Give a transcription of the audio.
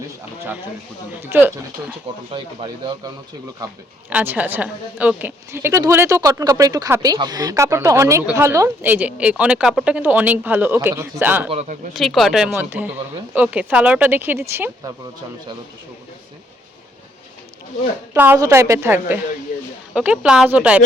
আর হচ্ছে 48 পর্যন্ত। কিন্তু 48টা হচ্ছে কটনটা একটু বাড়িয়ে দেওয়ার কারণ হচ্ছে এগুলো খাববে। আচ্ছা আচ্ছা, ওকে। একটু ধুলে তো কটন কাপড় একটু খাপেই। কাপড়টা অনেক ভালো, এই যে অনেক কাপড়টা কিন্তু অনেক ভালো। ওকে, থ্রি কোয়ার্টারের মধ্যে। ওকে, সালোয়ারটা দেখিয়ে দিচ্ছি। তারপর হচ্ছে আমি সালোয়ারটা শো করতেছি। প্লাজো টাইপের থাকবে। ওকে, প্লাজো টাইপ।